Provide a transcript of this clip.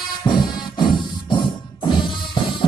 (no speech)